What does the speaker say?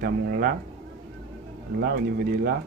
Men w la, la, o nivo de la.